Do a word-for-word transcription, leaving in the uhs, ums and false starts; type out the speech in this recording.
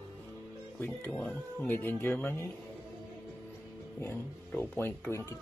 twenty-one, made in Germany. Yan, two point two.